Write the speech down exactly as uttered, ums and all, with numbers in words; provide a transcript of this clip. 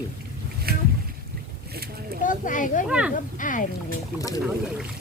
ตัวใส่ก็อยู่กับอ้ายนี่ดิ